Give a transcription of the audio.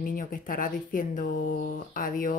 Niño que estará diciendo adiós.